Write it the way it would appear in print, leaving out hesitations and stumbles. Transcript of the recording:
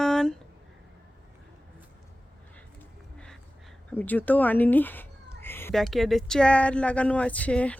আমি জুতোও আনিনি। ব্যাকয়ার্ডে চেয়ার লাগানো আছে।